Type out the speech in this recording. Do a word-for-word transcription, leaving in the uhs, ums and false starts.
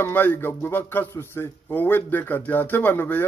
Mayiga gwe bakasuse owedde kati ate bano be.